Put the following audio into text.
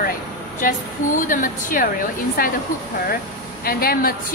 Just pull the material inside the hopper and then